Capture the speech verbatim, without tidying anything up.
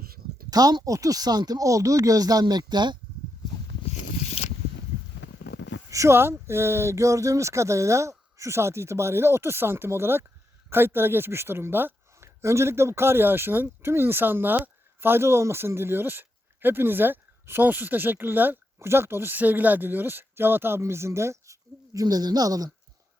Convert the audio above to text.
Tam otuz santim olduğu gözlenmekte. Şu an e, gördüğümüz kadarıyla şu saat itibariyle otuz santim olarak kayıtlara geçmiş durumda. Öncelikle bu kar yağışının tüm insanlığa faydalı olmasını diliyoruz. Hepinize sonsuz teşekkürler, kucak dolusu sevgiler diliyoruz. Cevat abimizin de cümlelerini alalım.